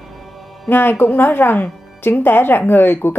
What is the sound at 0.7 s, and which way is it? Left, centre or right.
Speech, left.